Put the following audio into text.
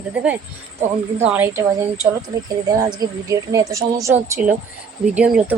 দেবে, তখন কিন্তু 2:30 বাজে। চলো তাহলে খেতে দেওয়া। আজকে ভিডিওটা নিয়ে এত সমস্যা হচ্ছিলো, ভিডিও আমি যত।